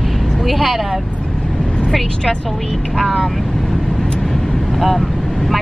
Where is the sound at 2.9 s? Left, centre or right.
Centre.